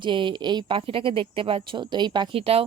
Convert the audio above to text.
যে এই পাখিটাকে দেখতে পাচ্ছ, তো এই পাখিটাও।